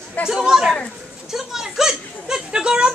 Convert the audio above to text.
To the water. To the water. Good. Good. Now go around.